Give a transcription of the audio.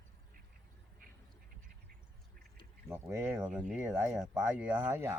หมากเวก็ไม่มีอะไรอะ ไปเดียวหายาก